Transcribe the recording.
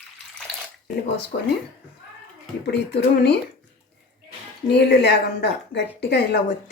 నీళ్ళు పోసుకొని ఇప్పుడు ఈ తురుముని నీళ్లు లేకుండా గట్టిగా ఇలా ఒత్తి.